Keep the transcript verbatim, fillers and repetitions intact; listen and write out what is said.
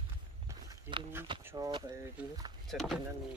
Cho chặt cái.